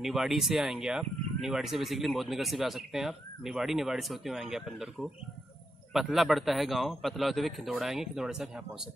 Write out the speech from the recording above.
निवाड़ी से आएंगे आप, निवाड़ी से बेसिकली मोदीनगर से भी आ सकते हैं आप। निवाड़ी से होते हुए आएंगे आप अंदर को। पतला पड़ता है गांव, पतला होते हुए खिंदौड़ा आएंगे, खिंदौड़ा से आप यहाँ पहुँच सकते हैं।